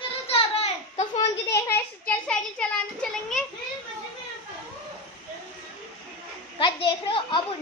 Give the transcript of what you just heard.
जा रहा है। तो फोन की देख रहा है, चल साइकिल चलाने चलेंगे। गाइस देख रहे हो अब।